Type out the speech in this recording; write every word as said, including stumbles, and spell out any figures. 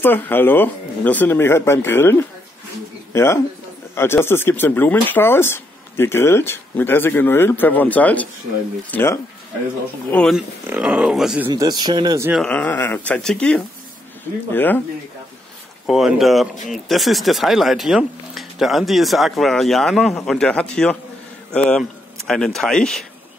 Hallo, wir sind nämlich heute beim Grillen. Ja, als erstes gibt es einen Blumenstrauß, gegrillt mit Essig und Öl, Pfeffer und Salz. Ja. Und oh, was ist denn das Schönes hier? Ah, Tzatziki. Ja. Und äh, das ist das Highlight hier. Der Andi ist Aquarianer und der hat hier äh, einen Teich.